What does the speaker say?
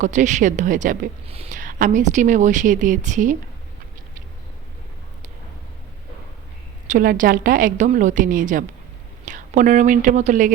একত্রে সেদ্ধ হয়ে যাবে। আমি স্টিমে বসিয়ে দিয়েছি। চুলার জালটা একদম লোতে নিয়ে যাব। 15 মিনিটের মতো লেগে।